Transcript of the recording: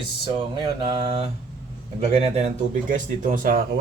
So ngayon, naglagay natin ng tubig guys dito sa.